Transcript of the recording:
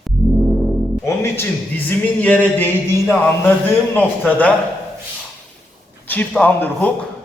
Onun için dizimin yere değdiğini anladığım noktada çift underhook.